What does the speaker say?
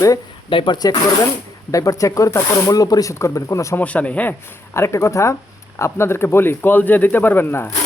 Diaper check করবেন, diaper check করে তারপরে মূল্য পরিশোধ করবেন, কোনো সমস্যা নেই। হ্যাঁ, আরেকটা কথা আপনাদেরকে বলি, কল যে দিতে পারবেন না।